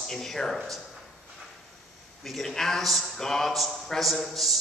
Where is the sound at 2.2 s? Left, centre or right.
Centre.